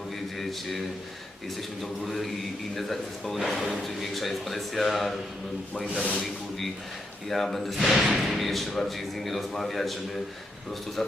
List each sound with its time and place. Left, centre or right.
1.5 s a man's voice: centre
5.9 s speech: left
6.1 s a man's voice: centre